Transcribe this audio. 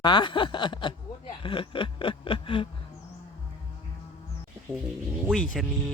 ฮะ โอ้ยชะนี